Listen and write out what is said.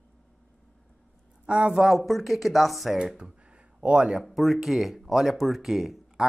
Ah, Val, por que que dá certo? Olha, por quê? Olha por quê.